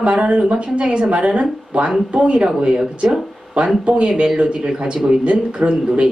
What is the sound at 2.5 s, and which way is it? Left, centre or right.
Speech, right.